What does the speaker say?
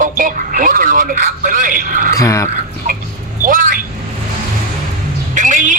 กหัวโล้นๆ ขับไปเลย ครับ ว้าย ยังไม่